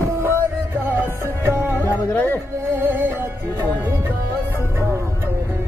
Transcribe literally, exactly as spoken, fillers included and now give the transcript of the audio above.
क्या बज रहा है ये?